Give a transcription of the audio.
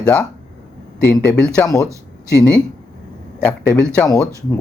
ময়দা, 3 টেবিল চামচ চিনি, 1 টেবিল চামচ।